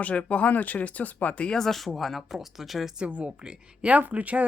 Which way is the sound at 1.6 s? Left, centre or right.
Centre.